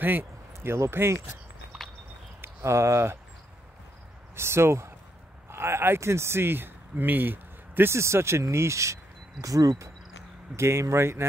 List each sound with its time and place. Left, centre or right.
0.0 s a sound: right
0.7 s speech: right
2.4 s speech: right
4.4 s speech: right
7.9 s speech: right
10.5 s speech: right